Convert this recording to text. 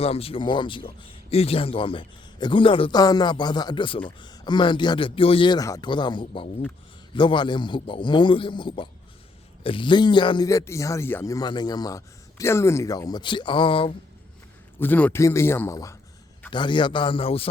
မရှိတော့မောဟမရှိတော့အေးချမ်းသွားမယ်အခုနလိုသာနာဘာသာအတွက်ဆိုတော့အမှန်တရားအတွက်ပြောရဲတာဟာဒေါသမဟုတ်ပါဘူးလောဘလည်းမဟုတ်ပါဘူးမုန်းလို့လည်းမဟုတ်ပါဘူးလိမ်ညာနေတဲ့တရားတွေကမြန်မာနိုင်ငံမှာပြန့်လွင့်နေတာကိုမဖြစ်အောင်ဦးဇင်းတို့ထိန်းသိမ်းရမှာပါ။ဒါတွေကသာနာကို။